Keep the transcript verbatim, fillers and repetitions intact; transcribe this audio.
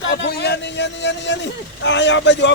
આ ફૂઈ યાની યાની યાની યાની આ આ બાજુ.